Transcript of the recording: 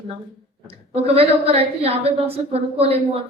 ఒకవేళ ఒక రైతు 50 బాక్సులు కొనుక్కోలేము.